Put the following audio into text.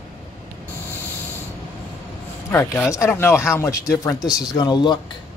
All right, guys, I don't know how much different this is going to look.